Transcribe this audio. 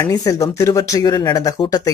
பன்னீர்செல்வம் திருவொற்றியூரில் நடந்த கூட்டத்தை.